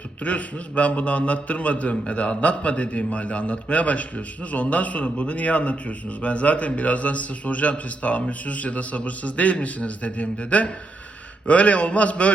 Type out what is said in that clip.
Tutturuyorsunuz. Ben bunu anlattırmadığım ya da anlatma dediğim halde anlatmaya başlıyorsunuz. Ondan sonra bunu niye anlatıyorsunuz? Ben zaten birazdan size soracağım, siz tahammülsüz ya da sabırsız değil misiniz dediğimde de öyle olmaz böyle.